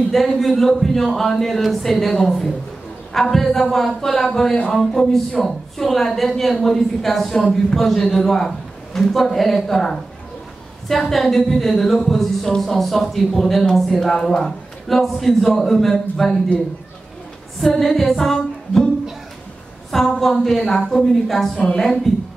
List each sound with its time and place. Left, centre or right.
0.1 s a woman's voice: centre
17.7 s a woman's voice: centre
19.9 s a woman's voice: centre
21.5 s a man's voice: centre